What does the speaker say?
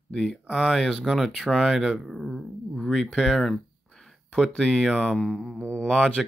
The eye is going to try to repair and put the logic.